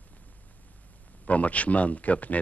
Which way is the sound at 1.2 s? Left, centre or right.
Left.